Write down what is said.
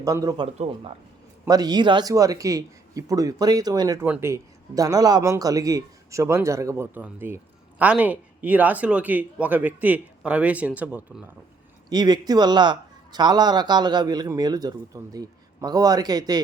ఇబ్బందులు పడుతూ ఉన్నారు. మరి ఈ రాశి వారికి ఇప్పుడు విపరీతమైనటువంటి ధనలాభం కలిగి శుభం జరగబోతోంది. కానీ ఈ రాశిలోకి ఒక వ్యక్తి ప్రవేశించబోతున్నారు. ఈ వ్యక్తి వల్ల చాలా రకాలుగా వీళ్ళకి మేలు జరుగుతుంది. మగవారికి అయితే.